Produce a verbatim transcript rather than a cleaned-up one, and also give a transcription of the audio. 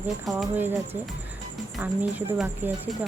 আগে খাওয়া হয়ে গেছে, আমি শুধু বাকি আছি। তো।